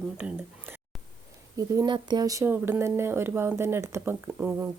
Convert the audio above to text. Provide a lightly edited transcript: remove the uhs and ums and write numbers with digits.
ബുദ്ധിമുട്ടുണ്ട്. ഇത് പിന്നെ അത്യാവശ്യം ഇവിടുന്ന് തന്നെ ഒരു ഭാഗം തന്നെ എടുത്തപ്പം.